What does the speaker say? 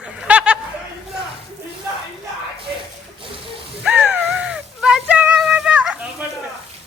ಬಚಾವ್.